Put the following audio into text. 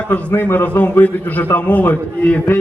Також з ними разом вийдуть уже та молодь і.